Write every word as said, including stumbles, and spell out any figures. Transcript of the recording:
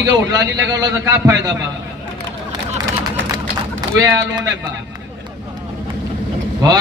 के होटलाली लगवला से का फायदा बा? उहे हाल होने बा। घर।